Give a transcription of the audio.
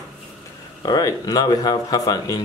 Alright, now we have half an inch.